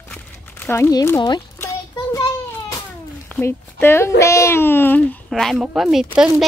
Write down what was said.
Còn gì muội? Mì tương đen. Mì tương đen. Lại một gói mì tương đen.